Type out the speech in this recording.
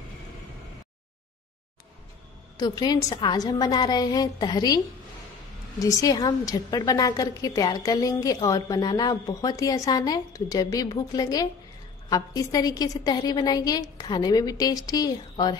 तो फ्रेंड्स, आज हम बना रहे हैं तहरी, जिसे हम झटपट बना करके तैयार कर लेंगे और बनाना बहुत ही आसान है। तो जब भी भूख लगे आप इस तरीके से तहरी बनाइए, खाने में भी टेस्टी और।